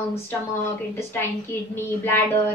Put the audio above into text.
Stomach, intestine, kidney, bladder.